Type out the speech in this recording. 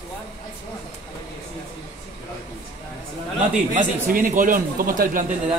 Mati, se viene Colón, ¿cómo está el plantel de la